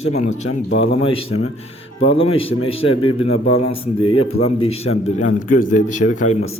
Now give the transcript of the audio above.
İşlem anlatacağım. Bağlama işlemi. Bağlama işlemi eşler birbirine bağlansın diye yapılan bir işlemdir. Yani gözleri dışarı kaymasın.